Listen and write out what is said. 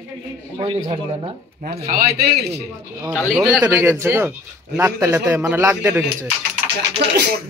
খৈনি ঝাড়লে না? খাওয়াইতে গেছে। ললিতে ঢুকে গেছে তো, নাক তালাতে মানে লাগ দিয়ে ঢুকেছে।